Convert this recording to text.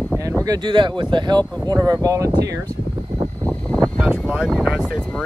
And we're going to do that with the help of one of our volunteers. Patrick Lydon, United States Marine.